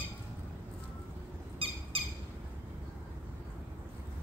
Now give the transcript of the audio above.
(no speech)